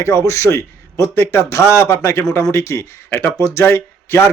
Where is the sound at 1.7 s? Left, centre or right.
Left.